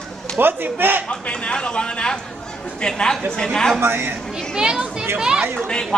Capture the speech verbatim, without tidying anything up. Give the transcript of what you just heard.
โค้ชสิบวิ เขาเป็นนะระวังนะเจ็ดนะเจ็ดนะ ทำไมอ่ะ สิบวิลูกสิบวิ เตะขวา